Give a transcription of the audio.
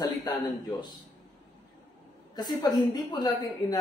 Salita ng Diyos. Kasi pag hindi po natin